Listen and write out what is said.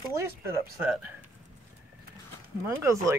The least bit upset. Mungo's like,